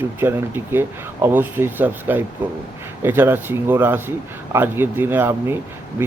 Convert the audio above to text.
চ্যানেলটিকে অবশ্যই সাবস্ক্রাইব করুন। এছাড়া সিংহ রাশি, আজকের দিনে আপনি